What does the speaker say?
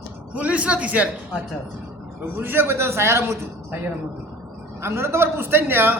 পুলিশরা দিছে আর কি। আচ্ছা আচ্ছা। ওই পুলিশে কইতে সায়ারা মধু। সাইয়ার মধ্যে। আপনারা তো আবার বুঝতেন না।